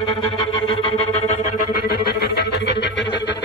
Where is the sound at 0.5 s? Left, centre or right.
Left.